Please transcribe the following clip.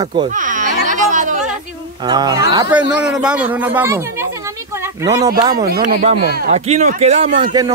Ah, pues no nos vamos, no nos vamos. No nos vamos, no nos vamos. Aquí nos quedamos aunque no.